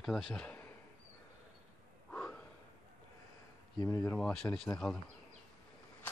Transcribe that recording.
Arkadaşlar. Yemin ediyorum ağaçların içinde kaldım.